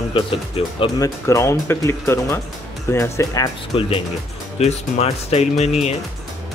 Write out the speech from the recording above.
कर सकते हो। अब मैं क्राउन पे क्लिक करूँगा तो यहाँ से ऐप्स खुल जाएंगे। तो ये स्मार्ट स्टाइल में नहीं है।